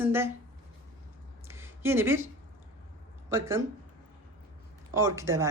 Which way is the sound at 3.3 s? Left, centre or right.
Centre.